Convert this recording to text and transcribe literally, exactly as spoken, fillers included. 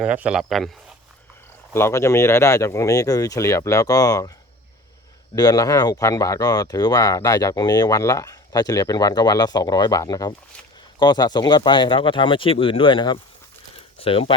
นะครับ สลับกัน เราก็จะมีรายได้จากตรงนี้ก็คือเฉลี่ยแล้วก็ เดือนละห้าหกพันบาทก็ถือว่าได้จากตรงนี้วันละ ถ้าเฉลี่ยเป็นวันก็วันละสองร้อยบาทนะครับ ก็สะสมกันไปเราก็ทำอาชีพอื่นด้วยนะครับ เสริมไป